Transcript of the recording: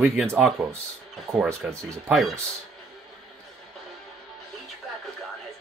Weak against Aquos, of course, because he's a Pyrus.